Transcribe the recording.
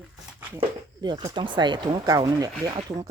เลือกก็ต้องใส่ถุงเก่านั่นแหละเดี๋ยวเอาถุง